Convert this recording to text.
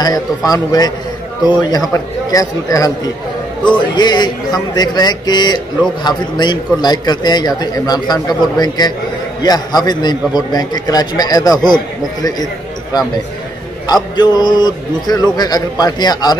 या तूफ़ान हुए तो यहाँ पर क्या सूरत हाल थी। तो ये हम देख रहे हैं कि लोग हाफिज़ नईम को लाइक करते हैं, या तो इमरान खान का वोट बैंक है या हाफिज़ नईम का वोट बैंक है कराची में as a whole मुख्तलिफ इस तरह में। अब जो दूसरे लोग हैं, अगर पार्टियां आ